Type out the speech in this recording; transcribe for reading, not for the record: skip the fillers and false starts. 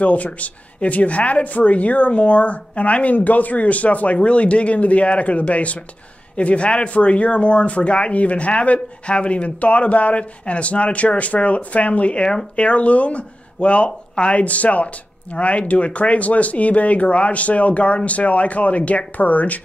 Filters. If you've had it for a year or more, and I mean go through your stuff, like really dig into the attic or the basement. If you've had it for a year or more and forgot you even have it, haven't even thought about it, and it's not a cherished family heirloom, well, I'd sell it. All right, do it Craigslist, eBay, garage sale, garden sale. I call it a Geck purge.